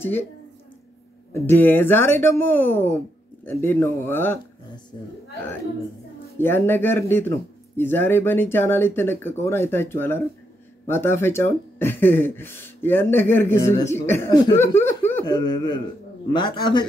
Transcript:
እንዴ ዛሬ ደግሞ እንዴት ነው? ያን ነገር እንዴት ነው? ዛሬ በእኔ ቻናል የተለቀቀውን አይታችኋል አይደል? ማጣፈጫውን ያን ነገር ግዙ እንጂ። ማጣፈጫ።